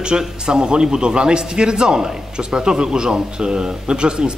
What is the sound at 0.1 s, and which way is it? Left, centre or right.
A man's voice, right.